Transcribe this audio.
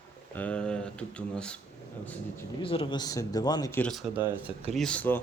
Тут у нас LCD телевізор висить, диван, який розкладається, крісло.